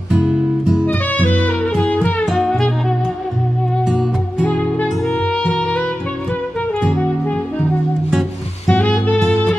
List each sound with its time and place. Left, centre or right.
0.1 s music: centre
1.1 s music: left
2.2 s music: centre
3.8 s music: centre
5.1 s music: left
8.6 s music: left